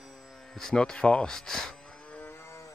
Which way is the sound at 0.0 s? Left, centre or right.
Centre.